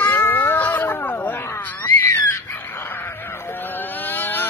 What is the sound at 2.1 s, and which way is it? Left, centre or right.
Screaming, left.